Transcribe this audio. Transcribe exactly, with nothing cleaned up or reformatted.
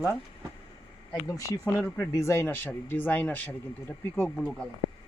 একদম শিফনের উপরে ডিজাইনার শাড়ি, ডিজাইনার শাড়ি কিন্তু এটা, peacock blue colour.